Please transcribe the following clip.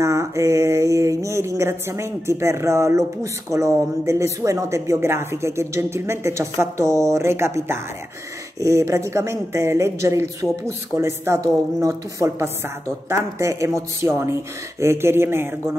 I miei ringraziamenti per l'opuscolo delle sue note biografiche che gentilmente ci ha fatto recapitare. E praticamente leggere il suo opuscolo è stato un tuffo al passato, tante emozioni che riemergono.